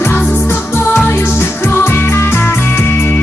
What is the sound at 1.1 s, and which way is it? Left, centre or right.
Music, left.